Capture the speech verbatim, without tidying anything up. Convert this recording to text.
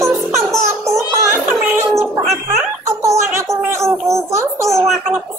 Spaghetti, tara samahan niyo po ako. Ito yung ating mga ingredients. Nahiwa ko na po.